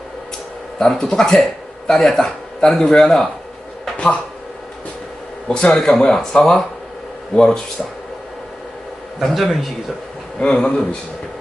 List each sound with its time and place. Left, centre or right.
0.8 s a man's voice: centre
5.5 s a man's voice: centre
9.2 s speech: centre
10.4 s a man's voice: centre